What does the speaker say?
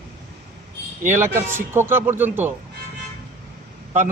এই এলাকার শিক্ষকরা পর্যন্ত তার।